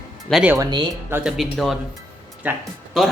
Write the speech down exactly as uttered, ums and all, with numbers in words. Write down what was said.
และเดี๋ยววันนี้เราจะบินโดรน จากโต๊ะ